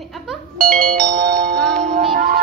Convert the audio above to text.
Apa? Baby.